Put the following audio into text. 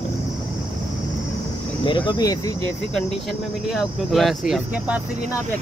मेरे को भी ऐसी जैसी कंडीशन में मिली है, क्योंकि वैसे ही इसके पास से ली ना आप।